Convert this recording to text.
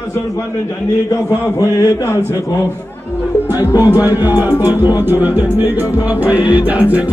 Sol fande janiga fa foye dal se kof. Ay ko fay da bongo tura janiga fa foye dal se.